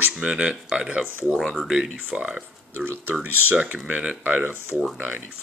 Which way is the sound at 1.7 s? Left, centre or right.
Centre.